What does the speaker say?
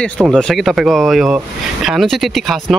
यस्तो हुँदो रहेछ कि तपाईँको यो खानु चाहिँ त्यति खास।